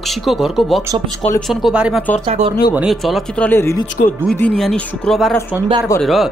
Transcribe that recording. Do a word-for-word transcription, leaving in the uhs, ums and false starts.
बोक्सीको घरको box office कलेक्सनको बारेमा चर्चा गर्ने हो भने चलचित्रले रिलिजको दुई दिन यानि शुक्रबार र शनिबार गरेर।